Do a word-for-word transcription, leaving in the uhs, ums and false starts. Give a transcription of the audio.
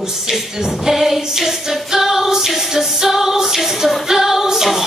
Sisters, hey, sister, go, sister, soul, sister, flow, sister.